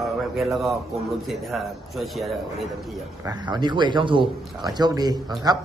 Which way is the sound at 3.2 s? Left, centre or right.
Centre.